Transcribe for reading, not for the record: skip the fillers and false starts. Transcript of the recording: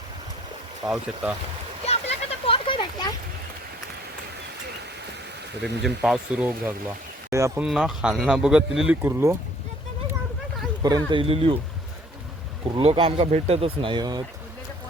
पाऊस येता. रिमझिम पाऊस सुरू होऊक लागला. ते आपण ना खालना बघत इलेली कुर्लो इथपर्यंत इलेली हो. कुर्लो का आमका भेटतच नाही.